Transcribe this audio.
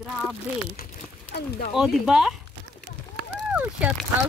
Grabe. Ang dami. O, di ba? Oh, shout out.